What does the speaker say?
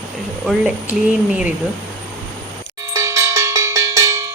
ಒಳ್ಳೆ ಕ್ಲೀನ್ ನೀರಿದು.